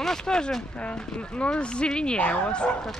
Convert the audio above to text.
У нас тоже, да, но зеленее у вас как.